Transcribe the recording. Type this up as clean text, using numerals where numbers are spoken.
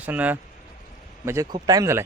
म्हणजे खूप टाईम झाला आहे.